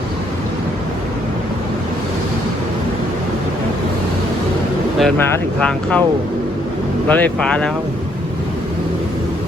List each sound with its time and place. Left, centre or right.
4.9 s speech: centre
7.1 s speech: centre